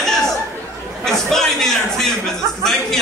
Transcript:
It's funny being in the entertainment business because I can't.